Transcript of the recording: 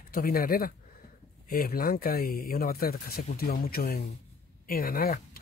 Esto es vinagrera, es blanca y es una batata que se cultiva mucho en Anaga.